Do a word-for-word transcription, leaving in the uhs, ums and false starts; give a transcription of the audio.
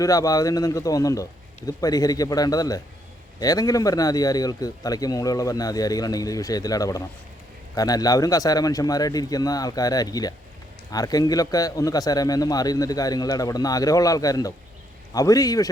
ഒരു അപാകത ഉണ്ടെന്ന് നിങ്ങൾക്ക് തോന്നുന്നുണ്ടോ? ഇത് പരിഹരിക്കപ്പെടേണ്ടതല്ലേ? ഏതെങ്കിലും ഭരണാധികാരികൾക്ക്, തലയ്ക്ക് മുകളിലുള്ള ഭരണാധികാരികളുണ്ടെങ്കിൽ ഈ വിഷയത്തിൽ ഇടപെടണം. കാരണം എല്ലാവരും കസേര മനുഷ്യന്മാരായിട്ടിരിക്കുന്ന ആൾക്കാരായിരിക്കില്ല. ആർക്കെങ്കിലൊക്കെ ഒന്ന് കസേരമേന്ന് മാറി ഇരുന്നിട്ട് കാര്യങ്ങളിൽ ഇടപെടുന്ന ആഗ്രഹമുള്ള ആൾക്കാരുണ്ടാവും. അവർ ഈ വിഷയം.